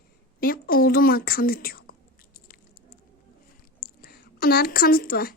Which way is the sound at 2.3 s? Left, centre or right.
Left.